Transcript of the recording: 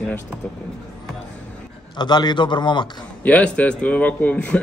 Nešto tako. A da li je dobar momak? Jeste, jeste, ovako.